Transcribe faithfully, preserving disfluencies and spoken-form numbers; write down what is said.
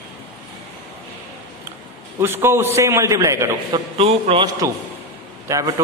उसको उससे मल्टीप्लाई करो तो to cross two, तो यहाँ पे टू।